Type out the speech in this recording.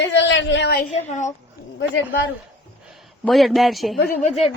લેવાય છે પણ બજેટ બારું. બજેટ બહાર છે. બધું બજેટ.